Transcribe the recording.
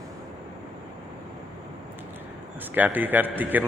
আজকে 8ই কার্তিকের।